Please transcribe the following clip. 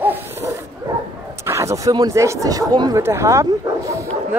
Also 65 rum wird er haben. Ne?